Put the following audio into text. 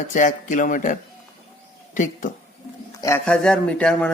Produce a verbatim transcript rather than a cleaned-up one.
হচ্ছে এক কিলোমিটার, ঠিক তো? এক হাজার মিটার মানে।